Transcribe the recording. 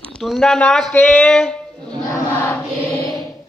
तुंदा नाके।